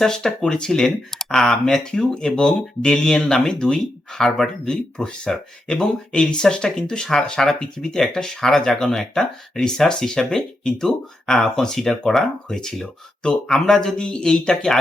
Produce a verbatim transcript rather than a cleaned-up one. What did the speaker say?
রিসার্চটা করেছিলেন ম্যাথিউ এবং ডেলিয়েন নামে দুই হার্ভার্ডের দুই প্রফেসর, এবং এই রিসার্চটা কিন্তু সারা পৃথিবীতে একটা সাড়া জাগানো একটা রিসার্চ হিসাবে কিন্তু কনসিডার করা হয়েছিল। তো আমরা যদি এইটাকে।